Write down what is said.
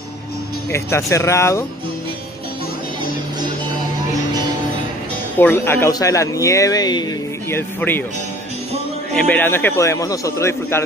Está cerrado a causa de la nieve y el frío. En verano es que podemos nosotros disfrutar.